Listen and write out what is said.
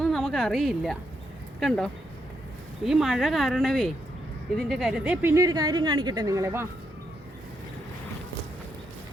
നമുക്കറിയില്ല. കണ്ടോ, ഈ മഴ കാരണമേ ഇതിന്റെ കാര്യം. പിന്നെ ഒരു കാര്യം കാണിക്കട്ടെ നിങ്ങളെ, വാ.